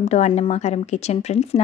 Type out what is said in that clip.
To Annam Aharam kitchen friends.